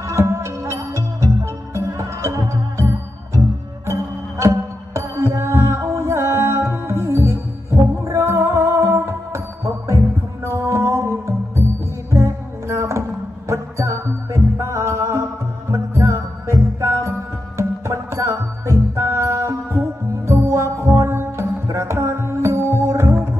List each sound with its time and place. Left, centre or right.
0.0 s music: right